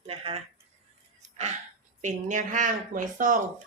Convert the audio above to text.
นะคะ อ่ะ เป็นแนวทางหวยซอง